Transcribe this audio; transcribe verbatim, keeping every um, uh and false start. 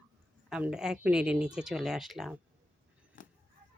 আমরা এক মিনিটের নিচে চলে আসলাম।